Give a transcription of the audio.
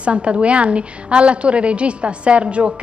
62 anni, all'attore regista Sergio